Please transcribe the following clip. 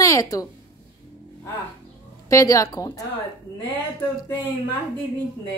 Neto? Ah. Perdeu a conta. Ah, neto tem mais de 20 netos.